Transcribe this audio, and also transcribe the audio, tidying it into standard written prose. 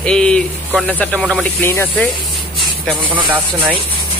এই কন্ডেন্সারটা মোটামুটি ক্লিন আছে, তেমন কোনো ডাস্ট নাই।